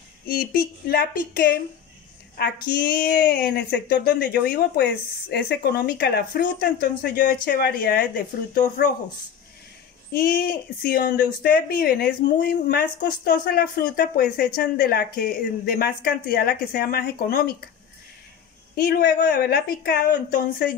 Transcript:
Y la piqué. Aquí en el sector donde yo vivo, pues es económica la fruta, entonces yo eché variedades de frutos rojos. Y si donde ustedes viven es muy más costosa la fruta, pues echan de más cantidad la que sea más económica. Y luego de haberla picado, entonces